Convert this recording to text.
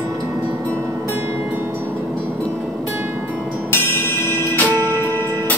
(no speech)